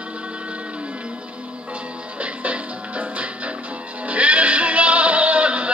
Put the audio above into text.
It's Lord.